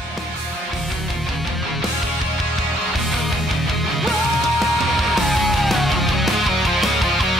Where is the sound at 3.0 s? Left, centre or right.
Centre.